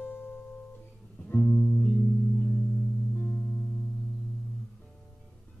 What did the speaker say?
(no speech)